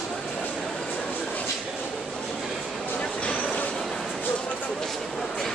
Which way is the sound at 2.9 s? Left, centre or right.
Left.